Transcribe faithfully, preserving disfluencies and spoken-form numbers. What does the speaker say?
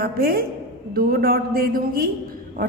पे दो डॉट दे दूंगी और।